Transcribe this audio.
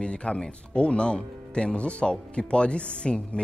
Medicamentos ou não, temos o sol, que pode sim.